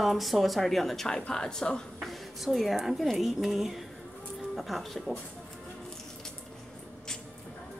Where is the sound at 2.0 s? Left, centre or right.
Centre.